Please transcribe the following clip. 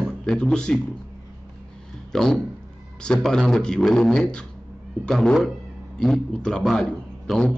Dentro do ciclo. Então, separando aqui o elemento, o calor e o trabalho. Então,